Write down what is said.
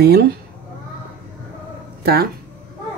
Tá?